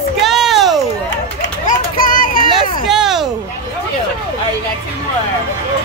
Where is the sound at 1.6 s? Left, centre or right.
Left.